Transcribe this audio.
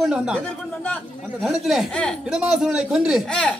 வந்தான். அந்த தருணத்திலே இடமாசுரனை கொன்று.